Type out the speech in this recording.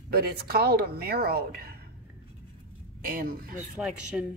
But it's called a Merode. And reflection.